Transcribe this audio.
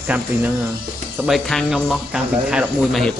កាលពីហ្នឹងស្បែកខាងខ្ញុំនោះកាលពីខែ11មករៀប។